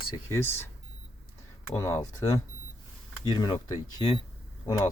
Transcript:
8, 16, 20.2, 16.